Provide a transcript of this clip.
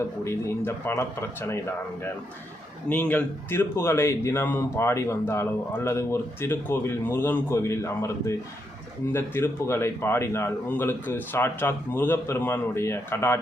கூடியது இந்த பணப்பிரச்சனை தான்ங்க. நீங்கள் திருப்புகழை தினமும் பாடி வந்தாலோ அல்லது ஒரு திருக்கோவில் முருகன் கோவிலில் அமர்ந்து இந்த திருப்புகழை பாடினால் உங்களுக்கு சாட்சாத் முருகப்பெருமானுடைய.